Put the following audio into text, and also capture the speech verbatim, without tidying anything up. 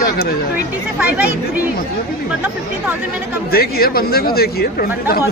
क्या करेगा? ट्वेंटी से five I three, मतलब फिफ्टीन थाउजेंड मैंने कम। देखिए, बंदे को देखिए, ट्वेंटी।